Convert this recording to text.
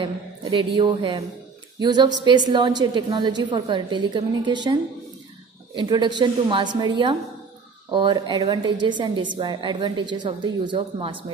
Radio है, use of space launch technology for telecommunication, introduction to mass media और advantages and disadvantages of the use of mass media.